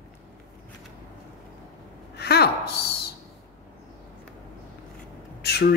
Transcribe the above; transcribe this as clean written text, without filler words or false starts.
House. Tree.